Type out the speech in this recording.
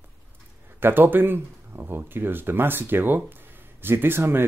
Κατόπιν, ο κύριος Ντεμάση και εγώ ζητήσαμε